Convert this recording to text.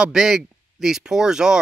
How big these pores are.